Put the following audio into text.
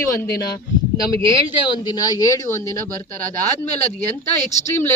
ಒಂದಿನ ನಮ್ಗೆ ಹೇಳ್ದೆ ಒಂದಿನ, ಹೇಳಿ ಒಂದಿನ ಬರ್ತಾರೆ. ಅದಾದ್ಮೇಲೆ ಅದು ಎಂಥ ಎಕ್ಸ್ಟ್ರೀಮ್.